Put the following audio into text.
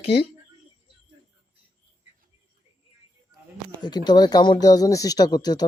কি কিন্তু আমার কামড় দেওয়ার জন্য চেষ্টা করছে।